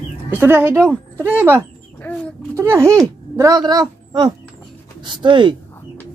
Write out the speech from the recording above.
Istorya dong. Istorya ba? Istorya he. Draw, draw. Oh. Stay.